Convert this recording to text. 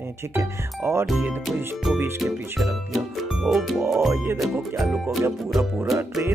हैं, ठीक है। और ये देखो इसको भी इसके पीछे रख दिया। ओ वाह, ये देखो क्या लुक हो गया, पूरा पूरा ट्रेन।